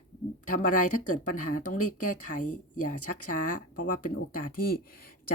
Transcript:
ทำอะไรถ้าเกิดปัญหาต้องรีบแก้ไขอย่าชักช้า เพราะว่าเป็นโอกาสที่จะ